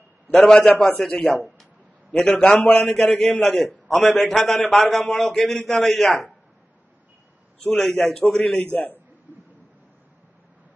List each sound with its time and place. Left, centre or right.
0.3 s a man's voice: centre
7.7 s a man's voice: centre
8.6 s a man's voice: left